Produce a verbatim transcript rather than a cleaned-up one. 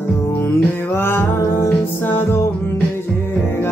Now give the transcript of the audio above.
¿Dónde vas? ¿A dónde llegas?